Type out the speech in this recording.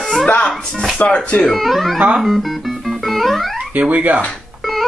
Stop. Start two. Huh? Here we go.